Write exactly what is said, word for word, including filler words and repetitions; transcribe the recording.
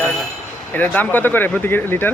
এটার দাম কত করে প্রতি লিটার?